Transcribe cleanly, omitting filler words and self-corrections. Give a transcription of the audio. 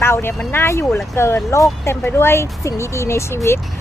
เราเนี่ยมันน่าอยู่เหลือเกิน โลกเต็มไปด้วยสิ่งดีๆในชีวิต